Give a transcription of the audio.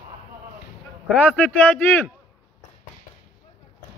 Красный, ты один!